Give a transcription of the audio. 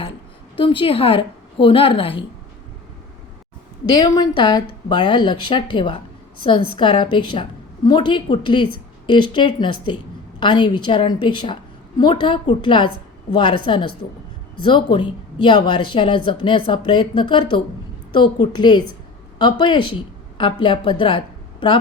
तुमची हार होणार नाही. देव म्हणतात, बाळा, लक्षात ठेवा, संस्कारापेक्षा मोठी कुठलीच इस्टेट नसते आणि विचारांपेक्षा मोठा कुठलाच वारसा नसतो. जो कोणी या वारशाला जपण्याचा प्रयत्न करतो तो कुठलेच अपयशी आपल्या पदरात प्राप्त.